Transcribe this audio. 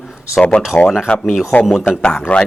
สปทนะครับมีข้อมูลต่างๆ ราย